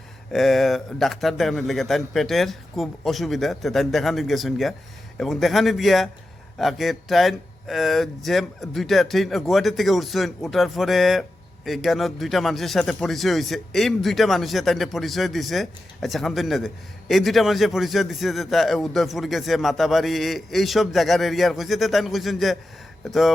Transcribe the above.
Doctor দেখানির লেগে, তাই পেটের খুব অসুবিধা, তো তাই দেখানিত গেছেন গিয়া। এবং দেখানিত গিয়া আগে ট্রেন যে দুইটা ট্রেন গুয়াহাটি থেকে উঠছেন, উঠার পরে এখানে দুইটা মানুষের সাথে পরিচয় হয়েছে। এই দুইটা মানুষে তাই পরিচয় দিছে। আচ্ছা, খান না, এই দুইটা মানুষের পরিচয় দিছে যে তা উদয়পুর গেছে, মাতাবাড়ি, এইসব জায়গার এরিয়ার কইছে। তো তাই কইছেন যে তো।